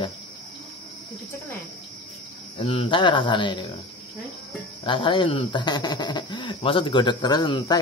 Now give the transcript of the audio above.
Dipicek nih. Entek rasane ini. Hah? Rasane entek. Masa digodhog terus entek.